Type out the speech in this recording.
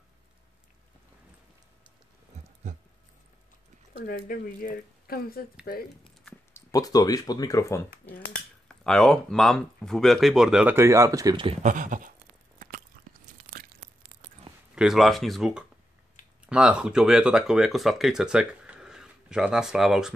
To nejde vidět, kam se cpeš. Pod to, víš, pod mikrofon. Jo. A jo, mám v hubě takový bordel, takový, a počkej, počkej. Takový zvláštní zvuk. No a chuťově je to takový jako sladký cecek. Žádná sláva, už jsme.